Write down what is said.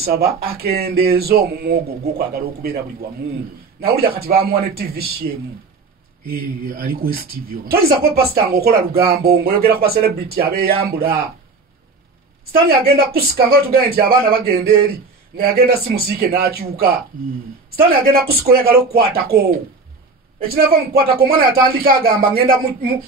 Saba akendeeze omumwa ogwo ogw'okwagala okubeera buli wamu. Nawulira kati bamuwa ne TV shemu. Ali ku STV oba? Toyinza kuba pasita ng'okola lugambo, ng'oyogera ku bacelebrity abeeyambula. Sitaani agenda kusika nga wetugambye nti abaana bagenda eri nga yagenda si musiike n'akyuka. Sitaani agenda kusika oyagala okukwatako. Ekinava mu kukwatako, omwana yatandika agamba ngenda.